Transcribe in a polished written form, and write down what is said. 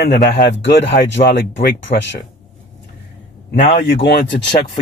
That I have good hydraulic brake pressure. Now you're going to check for